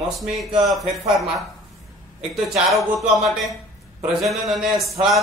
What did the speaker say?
મોસમિક ફેરફારમાં એક તો ચારો ગોતવા માટે, પ્રજનન અને સ્થળાંતર.